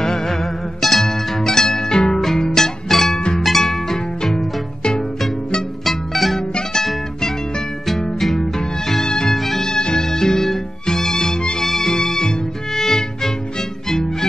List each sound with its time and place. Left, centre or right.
0.0 s music: centre
5.9 s music: centre
8.4 s cat: centre
9.3 s music: centre
9.7 s music: centre